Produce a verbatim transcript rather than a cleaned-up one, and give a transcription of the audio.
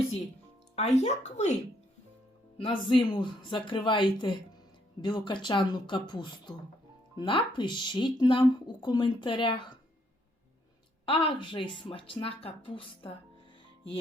Друзі, а як ви на зиму закриваєте білокачанну капусту? Напишіть нам у коментарях. Ах же й смачна капуста!